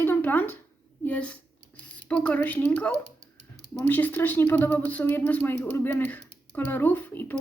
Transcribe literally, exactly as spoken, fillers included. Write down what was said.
Poseidon Plant jest spoko roślinką, bo mi się strasznie podoba, bo to są jedne z moich ulubionych kolorów i.